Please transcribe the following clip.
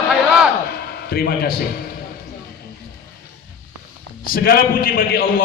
Khairat. Terima kasih. Segala puji bagi Allah.